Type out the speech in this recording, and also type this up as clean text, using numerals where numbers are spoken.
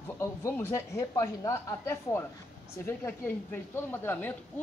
Vamos repaginar até fora. Você vê que aqui a gente fez todo o madeiramento.